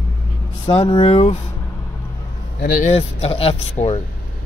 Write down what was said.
Sunroof, and it is a F Sport.